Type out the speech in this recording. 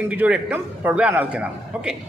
Rectum followed by anal canal. Okay.